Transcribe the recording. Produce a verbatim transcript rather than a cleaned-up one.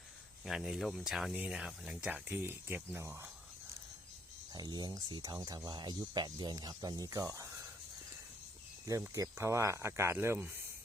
งานในร่มเช้านี้นะครับ หลังจากที่เก็บหน่อ ไผ่เลี้ยงสีทองถวายอายุ แปด เดือนครับ ตอนนี้ก็ เริ่มเก็บเพราะว่าอากาศเริ่ม